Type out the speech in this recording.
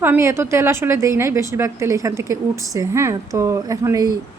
তো আমি এত তেল আসলে দেই নাই, বেশিরভাগ তেল এখান থেকে উঠছে। হ্যাঁ, তো এখন এই